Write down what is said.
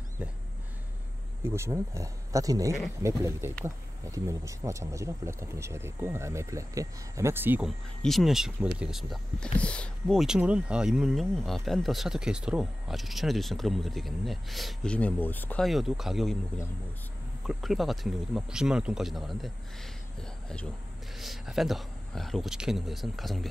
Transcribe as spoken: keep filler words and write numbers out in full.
네, 여기 보시면 예, dot inlay maple neck이 되어 있고요. 네, 뒷면을 보시면 마찬가지로 black tan finish가 되어 있고 아, maple neck의 엠엑스 이십 이십 년식 모델이 되겠습니다. 뭐 이 친구는 아, 입문용 아, 펜더 스트라토캐스터로 아주 추천해 드릴 수 있는 그런 모델이 되겠는데, 요즘에 뭐 스콰이어도 가격이 뭐 그냥 뭐 클, 클바 같은 경우도 막 구십만 원 돈까지 나가는데, 예, 아주 아, 펜더 아, 로고 찍혀 있는 곳에서는 가성비.